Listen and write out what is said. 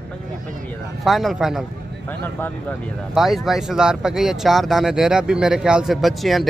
25-25 हज़ार। Final final? Final 22-22 हज़ार। 22-22 हज़ार रुपये के ये चार दाने दे रहा है। अभी मेरे ख्याल से बच्चे हैं।